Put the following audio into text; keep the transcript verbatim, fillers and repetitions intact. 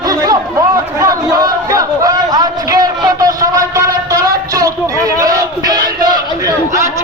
আজকের পথসভায় দলে দলে যোগ দিন। আজ।